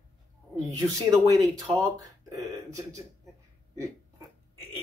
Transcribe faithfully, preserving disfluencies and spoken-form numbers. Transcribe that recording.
You see the way they talk? Uh,